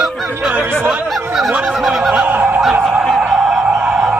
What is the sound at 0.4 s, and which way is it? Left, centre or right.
Music, right.